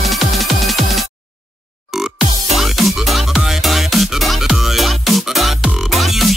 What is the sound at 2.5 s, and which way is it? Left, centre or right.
Music, centre.